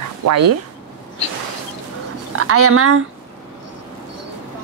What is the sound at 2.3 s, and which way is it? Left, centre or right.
Speech, right.